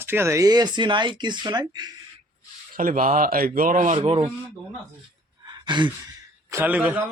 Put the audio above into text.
ঠিক আছে, এসি নাই, কিছু নাই, খালি গরম আর গরম খালি।